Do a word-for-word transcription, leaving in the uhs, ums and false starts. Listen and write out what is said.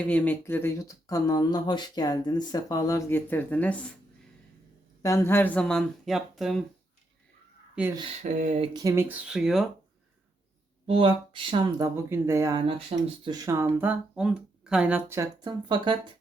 Ev Yemekleri YouTube kanalına hoş geldiniz. Sefalar getirdiniz. Ben her zaman yaptığım bir e, kemik suyu bu akşam da, bugün de yani akşamüstü şu anda onu kaynatacaktım. Fakat